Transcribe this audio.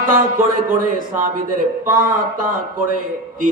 করে করে সাহাবীদের পাতা করে।